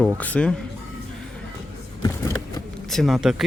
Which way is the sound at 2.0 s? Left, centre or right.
Centre.